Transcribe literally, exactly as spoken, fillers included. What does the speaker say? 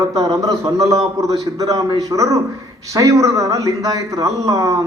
ಹೇಳ್ತಾರಂದ್ರೆ ಸೊನ್ನಲಾಪುರದ ಸಿದ್ದರಾಮೇಶ್ವರರು ಶೈವರದಾರ, ಲಿಂಗಾಯತರಲ್ಲ.